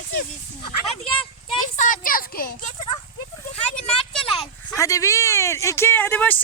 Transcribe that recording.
Hadi gel. Gel. Biz satacağız ki. Getir, getir, getir. Hadi Mert gel. Hadi bir, iki, hadi başla.